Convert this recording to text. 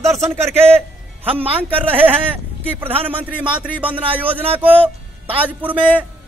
प्रदर्शन करके हम मांग कर रहे हैं कि प्रधानमंत्री मातृ वंदना योजना को ताजपुर में।